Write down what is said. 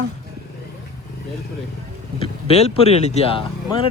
ಬೇಲ್ಪುರಿ ಹೇಳಿದ್ಯಾ ಮಗನ?